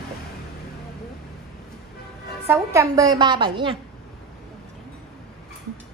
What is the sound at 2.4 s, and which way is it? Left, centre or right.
A woman's voice, centre.